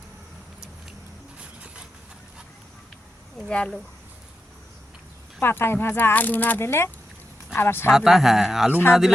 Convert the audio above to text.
এই যে আলু, পাতায় ভাজা আলু না দিলে আবার পাতা, হ্যাঁ আলু না দিলে।